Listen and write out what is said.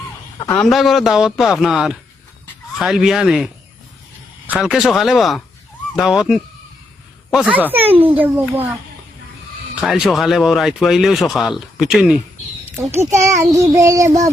আমরার ঘরো দাওয়াত বা আপনার, কাইল বিয়ানে, কালকে সকালে বা দাওয়াত। ও চাচা। আচ্ছা নি রে বাবা। কাইল সকালে বা, রাইত পাইলেও সকাল, বুঝছইন নি? কিতা রান্ধিবে রে বাবা?